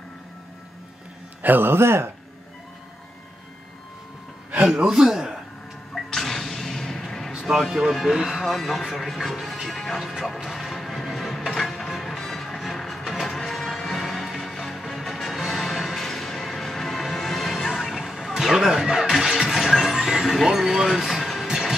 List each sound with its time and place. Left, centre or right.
1.4 s a man's voice: right
1.7 s a man's voice: right
4.5 s a man's voice: right
6.0 s music: centre
7.3 s a sound: centre
7.9 s speech: centre
10.2 s music: centre